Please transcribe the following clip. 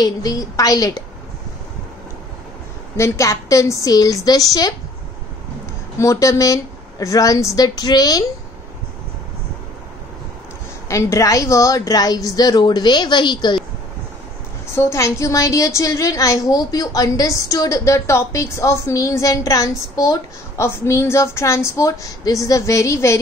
The pilot. Then captain sails the ship. Motorman runs the train. And driver drives the roadway vehicle. So thank you, my dear children. I hope you understood the topics of means and transport, of means of transport. This is a very, very